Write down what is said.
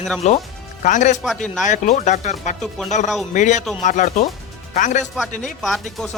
కేంద్రంలో కాంగ్రెస్ పార్టీ నాయకులు డాక్టర్ బట్టు కొండలరావు మీడియాతో మాట్లాడుతూ కాంగ్రెస్ పార్టీని పార్టీ కోసం.